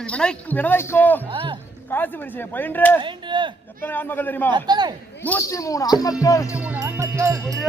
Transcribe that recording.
வினதைக்கோ காசு வரிசையை பயின்று எத்தனை ஆண்மக்கள் தெரியுமா? 103 ஆண்மக்கள். ஒரே.